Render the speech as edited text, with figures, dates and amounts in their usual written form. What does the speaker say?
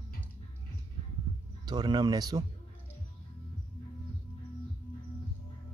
Turnăm NES-ul.